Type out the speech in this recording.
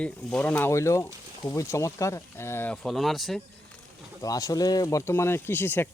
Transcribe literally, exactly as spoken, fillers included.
বড় না হইলেও খুবই চমৎকার আহ, ফলন আসছে। তো আসলে বর্তমানে কৃষি সেক্টর।